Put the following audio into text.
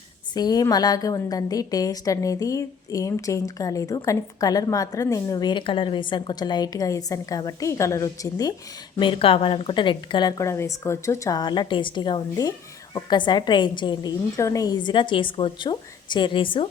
Same అలాగే ఉందండి. Taste అనేది ఏం చేంజ్ కాలేదు. కానీ కలర్ మాత్రం నేను వేరే కలర్ వేసాను, కొంచెం లైట్గా వేసాను కాబట్టి ఈ కలర్ వచ్చింది. మీరు కావాలనుకుంటే రెడ్ కలర్ కూడా వేసుకోవచ్చు. చాలా టేస్టీగా ఉంది. ఒక్కసారి ట్రై చేయండి. ఇంట్లోనే ఈజీగా చేసుకోవచ్చు చెర్రీస్.